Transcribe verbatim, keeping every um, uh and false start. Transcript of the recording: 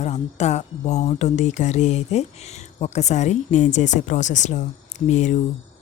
అంత బాగుంటుంది ఈ కర్రీ అయితే. ఒక్కసారి నేను చేసే ప్రాసెస్లో మీరు.